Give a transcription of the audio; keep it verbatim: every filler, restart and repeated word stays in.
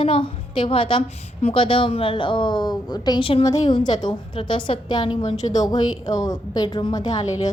ना तेव्हा आता मुकदम टेन्शनमध्ये येऊन जातो. तर आता सत्या आणि मंजू दोघंही बेडरूममध्ये आलेले.